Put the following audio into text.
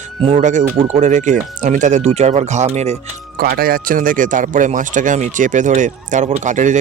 মুড়োটাকে উপর করে রেখে আমি তাতে দু চারবার ঘা মেরে কাটা যাচ্ছে না দেখে তারপরে মাছটাকে আমি চেপে ধরে তারপর কাটারি।